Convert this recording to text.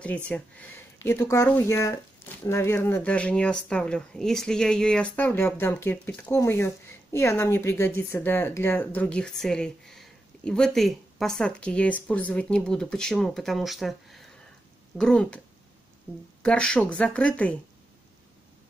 Смотрите, эту кору я, наверное, даже не оставлю. Если я ее и оставлю, обдам кипятком ее, и она мне пригодится для других целей. И в этой посадке я использовать не буду. Почему? Потому что грунт, горшок закрытый.